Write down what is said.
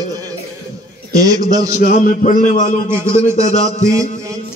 एक दरसगाह में पढ़ने वालों की कितनी तादाद थी?